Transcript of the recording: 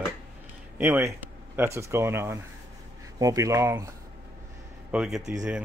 But anyway, that's what's going on. Won't be long but we get these in.